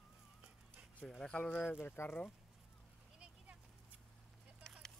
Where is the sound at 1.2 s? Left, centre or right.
Centre.